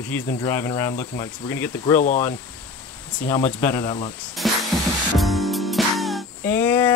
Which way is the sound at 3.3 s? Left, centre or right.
Centre.